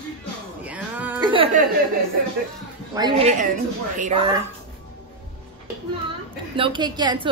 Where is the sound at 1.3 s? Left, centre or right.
Centre.